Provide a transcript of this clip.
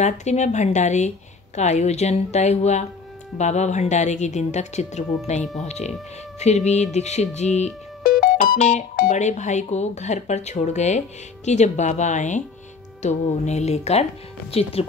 रात्रि में भंडारे का आयोजन तय हुआ। बाबा भंडारे के दिन तक चित्रकूट नहीं पहुँचे। फिर भी दीक्षित जी अपने बड़े भाई को घर पर छोड़ गए कि जब बाबा आए तो वो उन्हें लेकर चित्रकूट।